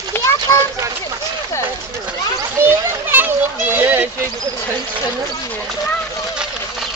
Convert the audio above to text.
Yeah,